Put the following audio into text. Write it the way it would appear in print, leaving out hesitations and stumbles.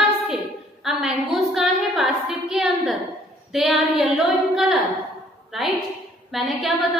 Basket. अब mangoes कहाँ है? बास्केट के अंदर। They are yellow in colour, right? मैंने क्या बताया?